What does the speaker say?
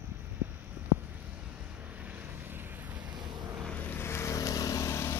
(no speech)